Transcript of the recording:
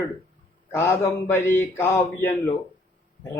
కాదంబరి కావ్యంలో.